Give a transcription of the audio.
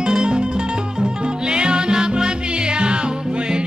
Leo nakwambia ukweli.